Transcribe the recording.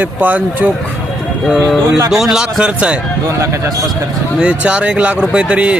पाच चोक 2 लाख खर्च आहे. 2 लाखाच्या आसपास खर्च आहे. म्हणजे 4-1 लाख रुपये तरी.